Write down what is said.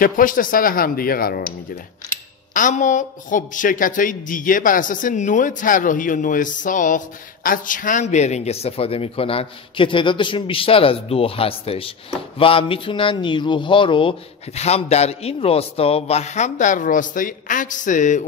که پشت سر همدیگه قرار می‌گیره. اما خب شرکت های دیگه بر اساس نوع طراحی و نوع ساخت از چند bearing استفاده می‌کنن که تعدادشون بیشتر از دو هستش و می‌تونن نیروها رو هم در این راستا و هم در راستای عکس.